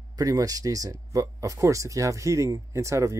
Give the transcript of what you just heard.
Pretty much decent. But of course, if you have heating inside of